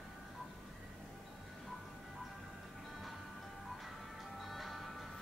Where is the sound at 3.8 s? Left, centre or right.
Centre.